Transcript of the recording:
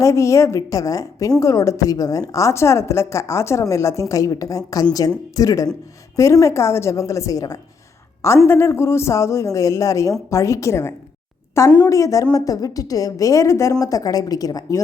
மனைவியை விட்டவன், பெண்களோட திரிபவன், ஆச்சாரம் எல்லாத்தையும் கைவிட்டவன், கஞ்சன், திருடன், பெருமைக்காக ஜபங்களை செய்கிறவன், அந்தணர், குரு, சாது இவங்க எல்லாரையும் பழிக்கிறவன், தன்னுடைய தர்மத்தை விட்டுட்டு வேறு தர்மத்தை கடைபிடிக்கிறவன்.